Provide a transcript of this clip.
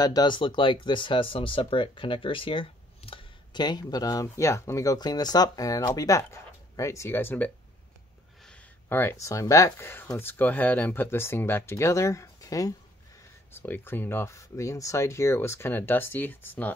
It does look like this has some separate connectors here. Okay, but yeah, let me go clean this up and I'll be back. All right, see you guys in a bit. All right, so I'm back. Let's go ahead and put this thing back together. Okay, so we cleaned off the inside here. It was kind of dusty. It's not